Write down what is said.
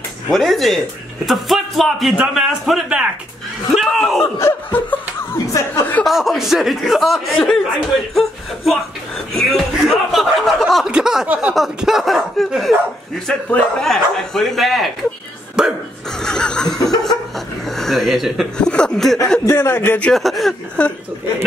What is it? It's a flip-flop, you dumbass! Put it back! No! Oh shit! Oh shit! I would fuck you up! Oh god! Oh god! You said put it back. I put it back. Boom! Did I get you? Did I get you? It's okay.